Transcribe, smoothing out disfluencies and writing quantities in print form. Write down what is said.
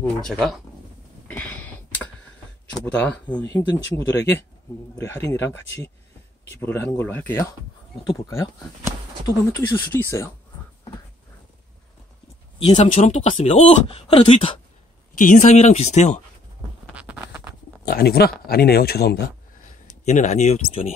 제가 저보다 힘든 친구들에게 우리 할인이랑 같이 기부를 하는 걸로 할게요. 또 볼까요? 또 보면 또 있을 수도 있어요. 인삼처럼 똑같습니다. 오! 하나 더 있다. 이게 인삼이랑 비슷해요. 아니구나. 아니네요. 죄송합니다. 얘는 아니에요, 동전이.